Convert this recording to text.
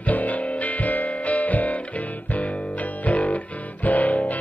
(no speech)